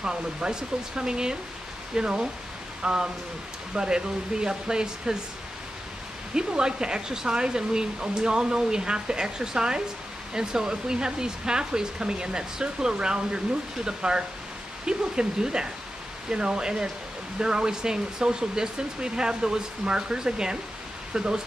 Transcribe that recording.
Problem with bicycles coming in, you know, but it'll be a place, because people like to exercise, and we all know we have to exercise. And so if we have these pathways coming in that circle around or move through the park, people can do that, you know, and they're always saying social distance. We'd have those markers again for those.